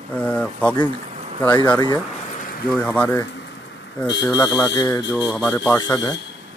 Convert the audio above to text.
Fogging कराई जा रही है, जो हमारे सेवला कला के जो हमारे पार्षद हैं।